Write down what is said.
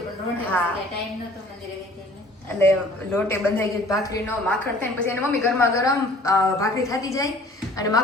હા. ટાઈમ નતો, મંદિરે ગઈ હતી એટલે. એટલે લોટે બંધાઈ ગયું ભાખરીનો, માખણ થાય ને પછી એને મમ્મી ગરમા ગરમ ભાખરી થતી જાય અને.